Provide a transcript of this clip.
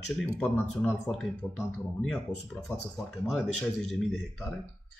Cernei, un parc național foarte important în România, cu o suprafață foarte mare de 60.000 de hectare.